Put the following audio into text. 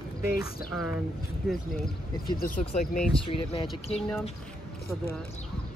Based on Disney. This looks like Main Street at Magic Kingdom. So the